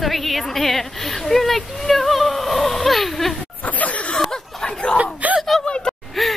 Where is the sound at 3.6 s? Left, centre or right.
Left.